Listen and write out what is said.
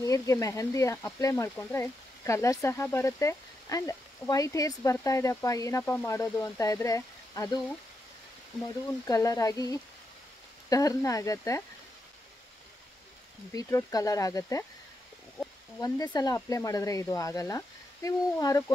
ಹೇರ್ಗೆ mehndi apply ಮಾಡಿಕೊಂಡ್ರೆ colour ಸಹ ಬರುತ್ತೆ. And white hairs ಬರ್ತಾ ಇದೆಯಪ್ಪ, ಏನಪ್ಪ ಮಾಡೋದು ಅಂತ ಇದ್ದರೆ ಅದು ಮರೂನ್ ಕಲರಾಗಿ ಟರ್ನ್ ಆಗುತ್ತೆ, ಬೀಟ್ರೋಟ್ ಕಲರ್ ಆಗುತ್ತೆ. ಒಂದೇ ಸಲ ಅಪ್ಲೈ ಮಾಡಿದ್ರೆ ಇದು ಆಗಲ್ಲ. ನೀವು ವಾರಕ್ಕೆ.